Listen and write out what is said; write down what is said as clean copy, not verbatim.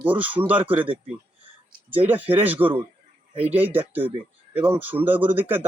গরু সুন্দর করে দেখবি, যেইটা ফ্রেশ গরু এইটাই দেখতে হইবে এবং সুন্দর গরু দেখে।